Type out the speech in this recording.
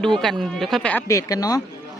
ดูกัน เดี๋ยวค่อยไปอัปเดตกันเนาะ